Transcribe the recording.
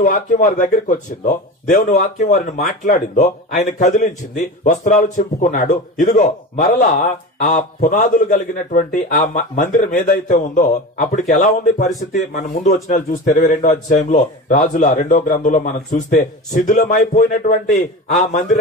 వాక్యం వారి దగ్గరికి వచ్చిందో, దేవుని వాక్యం వారిని మాట్లాడిందో, ఆయన కదిలించింది, వస్త్రాలు చింపుకున్నాడు. ఇదిగో మరలా ఆ పునాదులు కలిగినటువంటి ఆ మందిరం ఏదైతే ఉందో అప్పటికి ఎలా ఉంది పరిస్థితి? మనం ముందు వచ్చిన చూస్తే 22వ అధ్యాయంలో రాజుల రెండో గ్రంథంలో మనం చూస్తే శిథిలమైపోయినటువంటి ఆ మందిరం.